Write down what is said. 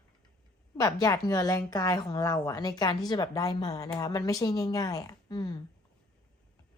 แบบหยาดเหงื่อแรงกายของเราอะในการที่จะแบบได้มานะคะ มันไม่ใช่ง่าย ๆอะ